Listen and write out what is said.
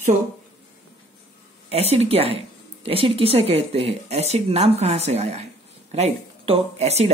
सो acid क्या है, acid किसे कहते हैं, एसिड नाम कहां से आया है, राइट। तो एसिड।